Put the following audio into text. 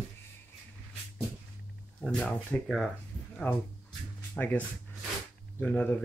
And I'll I guess do another